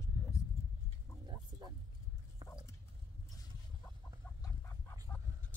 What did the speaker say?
دست درد.